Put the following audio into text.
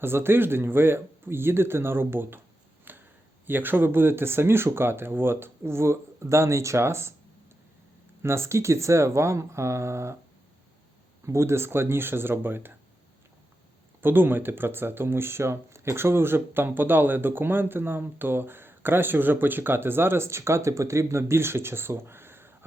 За тиждень ви їдете на роботу. Якщо ви будете самі шукати, от, в даний час, наскільки це вам буде складніше зробити? Подумайте про це, тому що якщо ви вже там подали документи нам, то краще вже почекати. Зараз чекати потрібно більше часу.